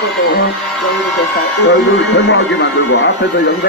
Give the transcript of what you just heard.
영국에서 저희를 데모하게 만들고 앞에서 영상.